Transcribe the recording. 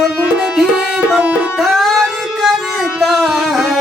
बोलून भीम उद्धार करता.